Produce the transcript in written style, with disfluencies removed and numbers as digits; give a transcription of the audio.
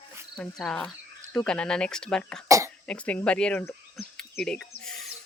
ಅಂಚ ತೂಕ ನನ್ನ ನೆಕ್ಸ್ಟ್ ಬರ್ಕ, ನೆಕ್ಸ್ಟ್ ಹಿಂಗೆ ಬರಿಯರುಂಟು ಇಡೀಗ.